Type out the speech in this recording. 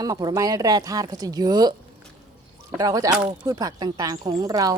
ำหมักผลไม้แร่ธาตุเขาจะเยอะ เราก็จะเอาพืชผักต่างๆของเรา